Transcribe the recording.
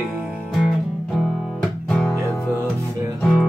Never felt.